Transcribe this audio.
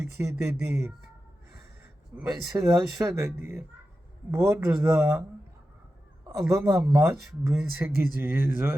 Türkiye'de değil. Mesela şöyle diyeyim. Burada alınan maaş 1800.